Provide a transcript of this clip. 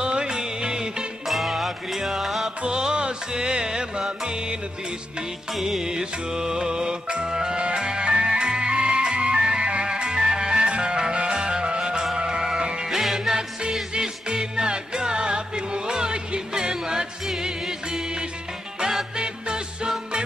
Μακριά από σένα μην δυστυχήσω. Δεν αξίζεις την αγάπη μου, όχι δεν αξίζεις. Κάθε τόσο με